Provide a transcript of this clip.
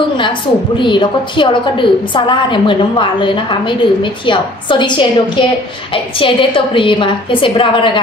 นะสูบบุหรี่แล้วก็เที่ยวแล้วก็ดื่มซาร่าเนี่ยเหมือนน้ำหวานเลยนะคะ ไม่ดื่มไม่เที่ยว Sto dicendo che ci hai detto prima che sei brava.